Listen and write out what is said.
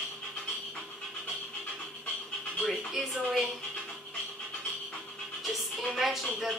Breathe easily. Just imagine that